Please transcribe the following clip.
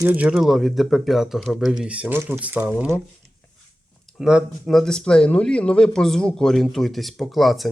Є джерело від DP5 B8. Отут ставимо. На дисплеї нулі, ну ви по звуку орієнтуйтесь, по клацанню.